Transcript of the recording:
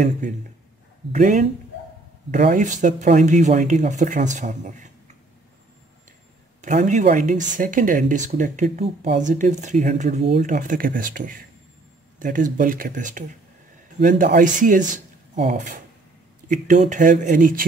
Pin. Drain drives the primary winding of the transformer. Primary winding second end is connected to positive 300 volt of the capacitor, that is bulk capacitor. When the IC is off, it don't have any